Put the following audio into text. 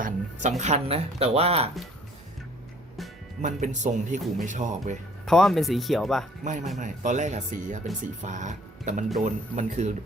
สำคัญนะ แต่ว่า มันเป็นทรงที่กูไม่ชอบเว้ย เพราะว่ามันเป็นสีเขียวป่ะ ไม่ไม่ไม่ตอนแรกอะสีอะเป็นสีฟ้า แต่มันโดนมันคือ